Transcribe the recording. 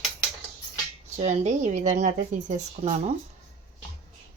చూడండి, ఈ విధంగా అయితే తీసేసుకున్నాను.